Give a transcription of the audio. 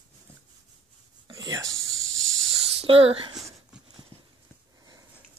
Yes, sir.